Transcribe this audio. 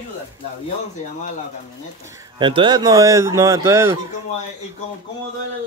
El avión se llamaba la camioneta. Entonces no es, no, entonces. Y como cómo duele.